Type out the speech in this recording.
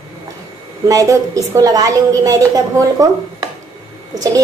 मैदे इसको लगा लूँगी, मैदे का घोल को। तो चलिए।